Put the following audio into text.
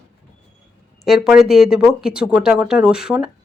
এরপরে দিয়ে দেব কিছু গোটা গোটা রসুন।